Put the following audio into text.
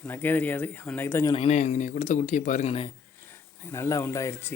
எனக்கே தெரியாது. அன்னைக்கு தான் சொன்னேன், ஏன்னா நீ கொடுத்த குட்டியை பாருங்கண்ணே, எனக்கு நல்லா உண்டாயிருச்சு.